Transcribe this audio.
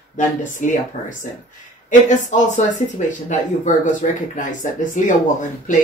than this Leo person. It is also a situation that you Virgos recognize that this Leo woman